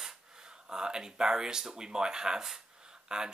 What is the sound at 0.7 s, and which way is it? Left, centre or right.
Speech, centre.